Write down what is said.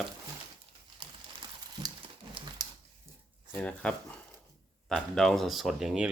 นี่นะครับ ตัดดองสดๆอย่างนี้